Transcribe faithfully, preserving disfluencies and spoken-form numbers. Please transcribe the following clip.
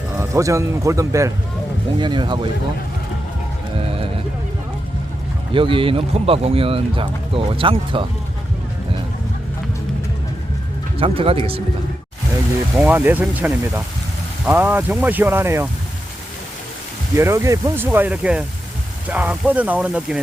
어, 도전 골든벨 공연을 하고 있고, 에, 여기는 품바 공연장 또 장터, 에, 장터가 되겠습니다. 여기 봉화 내성천입니다. 아, 정말 시원하네요. 여러 개의 분수가 이렇게 쫙 뻗어 나오는 느낌이.